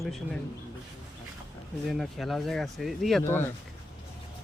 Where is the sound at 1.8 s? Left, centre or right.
Centre.